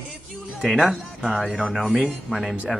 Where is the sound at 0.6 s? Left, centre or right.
Centre.